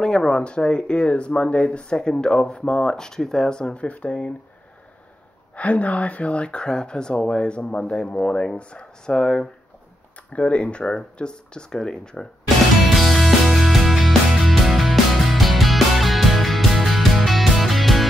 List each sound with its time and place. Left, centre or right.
0.0 s speech: centre
5.6 s speech: left
12.9 s music: centre